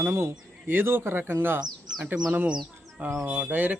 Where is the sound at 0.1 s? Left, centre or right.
Right.